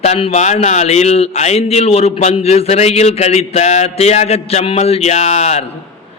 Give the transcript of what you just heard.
தன் வாழ்நாளில் ஐந்தில் ஒரு பங்கு சிறையில் கழித்த தியாகச் செம்மல் யார்?